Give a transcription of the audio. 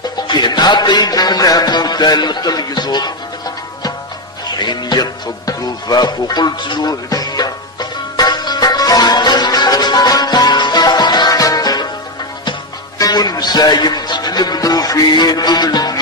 فيه نعطي منام وتلق القزور حين يقض فاق وقلت له هنية. والنسايم تكلملو فيه.